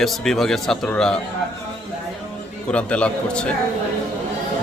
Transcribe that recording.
বিভাগের ছাত্ররা কোরআন তেলাওয়াত করছে।